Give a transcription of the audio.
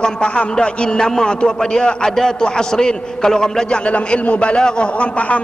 Orang faham dah innama tu apa dia, ada tu hasrin. Kalau orang belajar dalam ilmu balaghah, orang faham.